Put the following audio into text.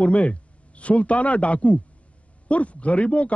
में सुल्ताना डाकू उर्फ गरीबों का।